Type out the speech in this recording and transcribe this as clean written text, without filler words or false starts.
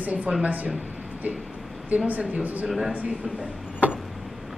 Esa información. ¿Tiene un sentido su celular así? Disculpe.